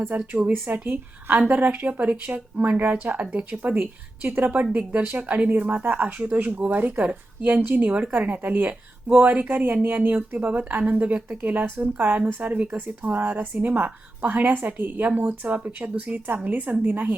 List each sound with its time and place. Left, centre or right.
0.3 s speech: right
4.6 s speech: right
11.8 s speech: right